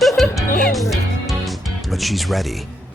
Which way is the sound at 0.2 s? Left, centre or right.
Centre.